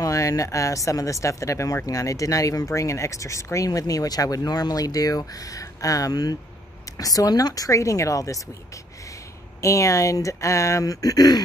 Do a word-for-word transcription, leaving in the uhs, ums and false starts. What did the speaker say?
On uh, some of the stuff that I've been working on. I did not even bring an extra screen with me, which I would normally do. Um, so I'm not trading at all this week. And um,